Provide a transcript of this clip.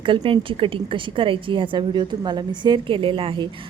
एकल पॅन्टची कटिंग कशी करायची ह्याचा व्हिडिओ तुम्हाला मी शेअर केलेला आहे.